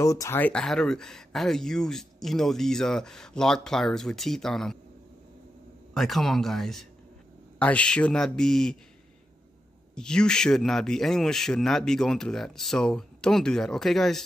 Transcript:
So tight, I had to use, you know, these lock pliers with teeth on them. Like, come on, guys. I should not be, you should not be, anyone should not be going through that. So don't do that, okay, guys?